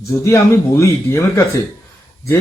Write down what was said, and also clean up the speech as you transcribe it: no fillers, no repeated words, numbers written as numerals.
যদি আমি বলি ডিএম এর কাছে যে